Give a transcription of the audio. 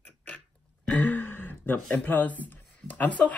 No, and plus, I'm so